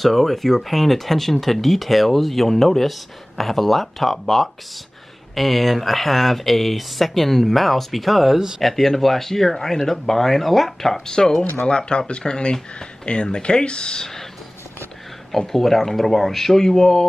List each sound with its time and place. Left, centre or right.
0.0 s speech: centre
8.6 s speech: centre
15.3 s speech: centre